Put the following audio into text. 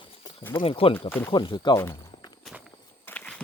คันบ่แม่นคนก็เป็นคนคือเก่านั่นล่ะ